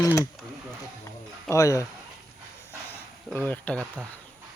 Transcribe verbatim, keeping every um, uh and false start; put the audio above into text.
হুম, ওই ও একটা কথা।